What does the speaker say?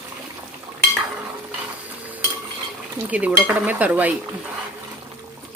ఇంక ఇది ఉడకడమే తరువాయి.